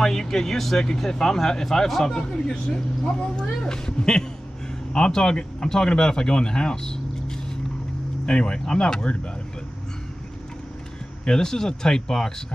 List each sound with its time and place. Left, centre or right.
0.0 s speech: centre
3.6 s speech: centre
11.2 s speech: centre